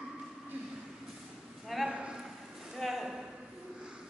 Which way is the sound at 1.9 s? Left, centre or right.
Right.